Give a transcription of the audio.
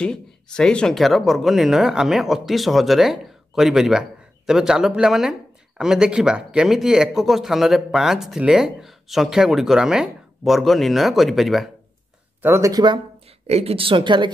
ସେହି ସଂଖ୍ୟାର ବର୍ଗ ନିର୍ଣ୍ଣୟ ଆମେ ଅତି ସହଜରେ କରିପାରିବା। ତେବେ ଚାଲ ପିଲାମାନେ, ଆମେ ଦେଖିବା କେମିତି ଏକକ ସ୍ଥାନରେ 5 ଥିଲେ ସଂଖ୍ୟା ଗୁଡ଼ିକର ଆମେ ବର୍ଗ ନିର୍ଣ୍ଣୟ କରିପାରିବା। ଚାଲ ଦେଖିବା। ଏଇ କିଛି ସଂଖ୍ୟା ଲେଖି।